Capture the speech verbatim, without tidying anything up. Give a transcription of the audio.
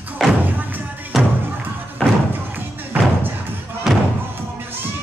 커피 한 잔에 여유를 아는 품격 있는 여자. 밤이 오면.